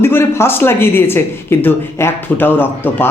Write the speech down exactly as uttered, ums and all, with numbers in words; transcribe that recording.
করে ফাঁস লাগিয়ে দিয়েছে, কিন্তু এক ফোঁটাও রক্ত।